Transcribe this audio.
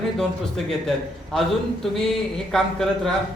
दोन पुस्तक येत आहेत. अजून तुम्ही हे काम करत राहा.